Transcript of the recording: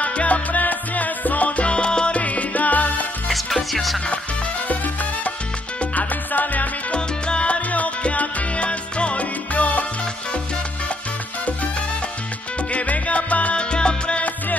Que aprecie sonoridad. Espacio sonoro. Avísale a mi contrario que aquí estoy yo. Que venga para que aprecie.